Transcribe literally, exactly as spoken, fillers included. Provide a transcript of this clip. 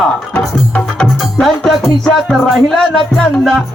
त्यांच्या खिशात राहिला ना चंदा.